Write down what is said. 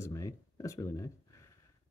Resume. That's really nice.